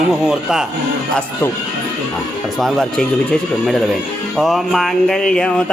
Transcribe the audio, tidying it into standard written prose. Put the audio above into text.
ముహూర్త అస్తు. అక్కడ స్వామివారి చేయి చూపించేసి మెడలు వేయండి. ఓం మాంగళ్యం.